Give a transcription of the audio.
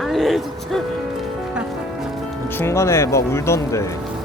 중간에 막 울던데.